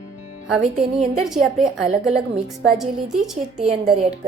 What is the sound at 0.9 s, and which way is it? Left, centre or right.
A woman's voice, centre.